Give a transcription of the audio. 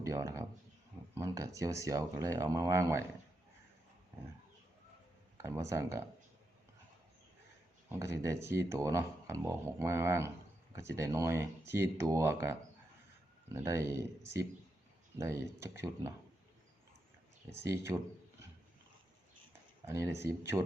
เดียวนะครับ มันก็เสียวๆก็เลยเอามาวางไว้ คันว่าสั่นก็ มันก็สิได้4ตัวเนาะคันบ่6มาวางก็สิได้น้อย4ตัวก็ได้10ได้จักชุดเนาะ ได้4ชุด อันนี้ได้10ชุด